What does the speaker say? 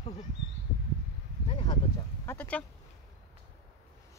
何ハートちゃん。ハートちゃん。